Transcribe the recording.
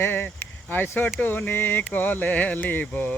আইসো টুনি কলে লিব।